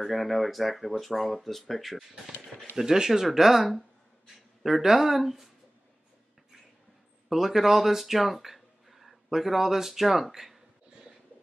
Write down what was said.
Are going to know exactly what's wrong with this picture. The dishes are done. They're done. But look at all this junk. Look at all this junk.